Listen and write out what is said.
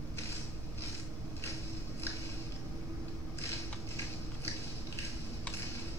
(no speech)